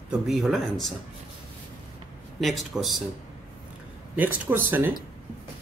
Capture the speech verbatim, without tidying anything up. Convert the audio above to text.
তো বি হলো answer. Next question. Next কোশ্চেনে।